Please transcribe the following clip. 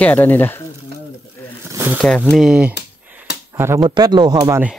ແກ່ໄດ້ນີ້ເດີ ແກ່ມີທັງໝົດ 8 ໂລເອົາມານີ້.